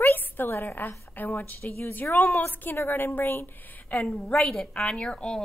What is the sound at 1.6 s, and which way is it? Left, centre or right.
Speech, left.